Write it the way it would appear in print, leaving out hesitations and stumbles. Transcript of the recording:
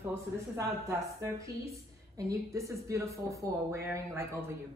So this is our duster piece, and this is beautiful for wearing like over your